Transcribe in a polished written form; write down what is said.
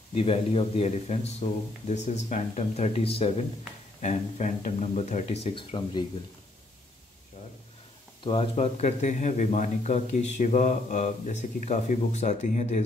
The Valley of the Elephants. So this is Phantom 37 and Phantom number 36 from Regal. तो आज बात करते हैं विमानिका की शिवा। जैसे कि काफ़ी बुक्स आती हैं, there